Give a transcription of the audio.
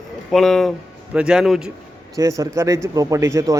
પણ પ્રજાનું જ છે, સરકારી જ પ્રોપર્ટી છે. તો.